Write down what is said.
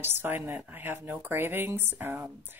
I just find that I have no cravings.